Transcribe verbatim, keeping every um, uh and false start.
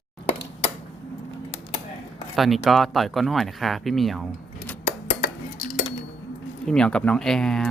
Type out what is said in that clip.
ตอนนี้ก็ต่อยก้นหอยนะคะ พี่เหมียว พี่เหมียวกับน้องแอ